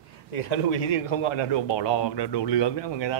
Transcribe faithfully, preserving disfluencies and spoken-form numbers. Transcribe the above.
Thì lưu ý thì không gọi là đồ bỏ lò, đồ, đồ nướng nữa mà người ta.